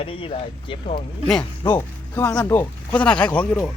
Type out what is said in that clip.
ได้ยีหลายเจ็บท้องนี่ เนี่ยโดคือวางสั้นโดโฆษณาขายของอยู่โด